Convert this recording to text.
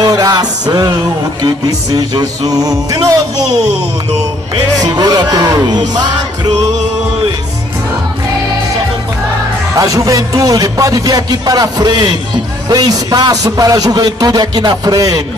Coração, o que disse Jesus. De novo, no peito Segura a cruz. Uma cruz. A juventude pode vir aqui para frente. Tem espaço para a juventude aqui na frente.